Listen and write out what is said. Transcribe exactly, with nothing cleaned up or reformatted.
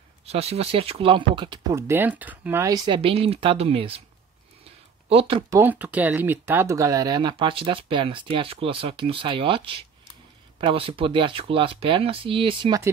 Só se você articular um pouco aqui por dentro, mas é bem limitado mesmo. Outro ponto que é limitado, galera, é na parte das pernas. Tem articulação aqui no saiote, para você poder articular as pernas, e esse material